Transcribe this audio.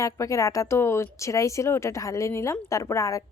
এক প্যাকেট আটা তো ছেঁড়াই ছিল, ওটা ঢালে নিলাম। তারপরে আর এক